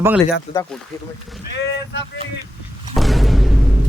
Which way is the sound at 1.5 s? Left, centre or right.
Left.